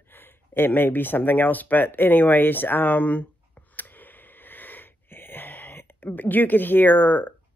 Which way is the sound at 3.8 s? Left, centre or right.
Left.